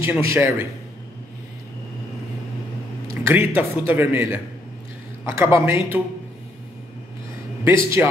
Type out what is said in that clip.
No sherry. Grita fruta vermelha. Acabamento bestial.